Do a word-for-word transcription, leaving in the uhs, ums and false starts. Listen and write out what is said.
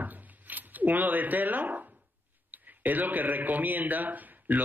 Uno de tela es lo que recomienda.